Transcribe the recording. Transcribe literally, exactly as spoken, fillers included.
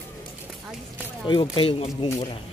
Agis po kaya. Uy, huwag kayong magmumura.